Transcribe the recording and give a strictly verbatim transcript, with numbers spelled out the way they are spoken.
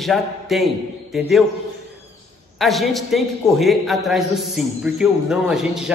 Já tem, entendeu? A gente tem que correr atrás do sim, porque o não a gente já